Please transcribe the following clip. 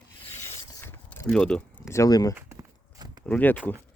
Льоду. Взяли ми рулетку.